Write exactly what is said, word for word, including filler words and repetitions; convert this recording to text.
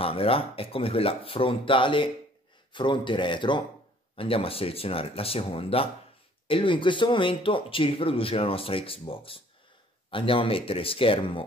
Camera è come quella frontale, fronte retro. Andiamo a selezionare la seconda e lui in questo momento ci riproduce la nostra Xbox. Andiamo a mettere schermo.